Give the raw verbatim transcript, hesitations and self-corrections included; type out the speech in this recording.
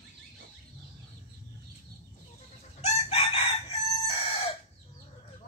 (no speech)